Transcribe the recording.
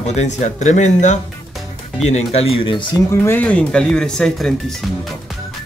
Potencia tremenda. Viene en calibre 5,5 y en calibre 6.35.